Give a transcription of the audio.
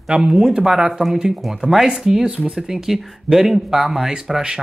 Tá muito barato, tá muito em conta. Mais que isso, você tem que garimpar mais para achar.